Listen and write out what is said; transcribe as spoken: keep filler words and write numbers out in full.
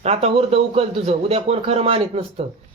आता हुर्द उकल तुझं, उद्या कोण खरं मानित नसतं.